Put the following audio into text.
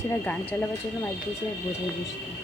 সেটা গান চালাবার জন্য মাইক দিয়েছে, বোঝাই মুশকিল।